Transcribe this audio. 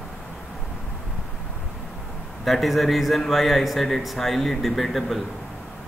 That is the reason why I said it's highly debatable.